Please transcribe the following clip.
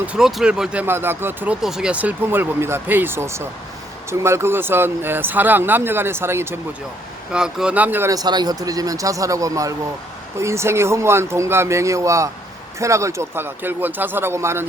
트로트를 볼 때마다 그 트로트 속의 슬픔을 봅니다. 페이소스. 정말 그것은 사랑, 남녀간의 사랑이 전부죠. 그 남녀간의 사랑이 흐트러지면 자살하고 말고 또 인생의 허무한 돈과 명예와 쾌락을 쫓다가 결국은 자살하고 마는.